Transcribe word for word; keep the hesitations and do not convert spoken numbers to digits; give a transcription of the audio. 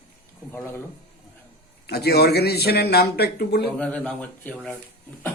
খুব ভালো লাগলো। আচ্ছা, অর্গানাইজেশনের নামটা একটু বলুন। অর্গানাইজের নাম হচ্ছে আপনার।